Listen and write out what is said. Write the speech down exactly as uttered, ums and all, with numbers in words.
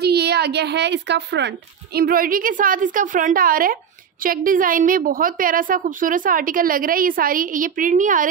जी ये आ गया है इसका फ्रंट, एम्ब्रॉयडरी के साथ इसका फ्रंट आ रहा है चेक डिज़ाइन में। बहुत प्यारा सा खूबसूरत सा आर्टिकल लग रहा है। ये सारी ये प्रिंट नहीं आ रहे।